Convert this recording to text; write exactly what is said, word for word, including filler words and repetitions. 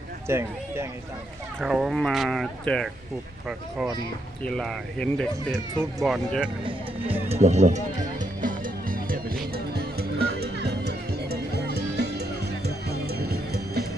แจ้งแจ้งให้ทราบ เขามาแจกอุปกรณ์กีฬาเห็นเด็กเตะฟุตบอลเยอะ หรอหรอ